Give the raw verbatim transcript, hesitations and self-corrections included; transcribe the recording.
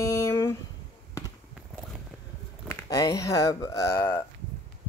I have uh,